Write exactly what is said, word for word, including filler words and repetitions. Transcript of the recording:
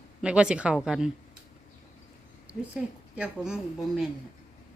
นึกว่าสิเข้ากัน ไม่ใช่เจ้าของมึงบ่แม่นน่ะ